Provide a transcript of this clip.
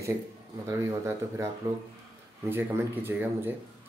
मतलब ये होता है तो फिर आप लोग नीचे कमेंट कीजिएगा मुझे।